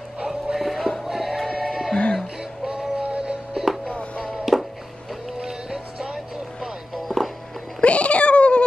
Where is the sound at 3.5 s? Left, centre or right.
Centre.